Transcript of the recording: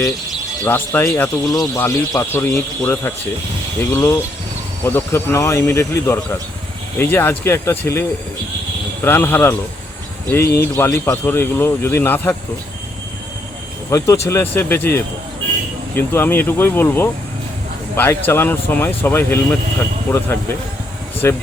রাস্তায় এতগুলো বালি, পাথর, ইট পড়ে থাকছে, এগুলো পদক্ষেপ নেওয়া ইমিডিয়েটলি দরকার। এই যে আজকে একটা ছেলে প্রাণ হারালো, এই ইট, বালি, পাথর এগুলো যদি না থাকতো হয়তো ছেলে সে বেঁচে যেত। কিন্তু আমি এটুকুই বলবো, বাইক চালানোর সময় সবাই হেলমেট পরে থাকবে, সেফ।